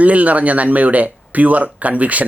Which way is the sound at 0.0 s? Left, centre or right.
Right.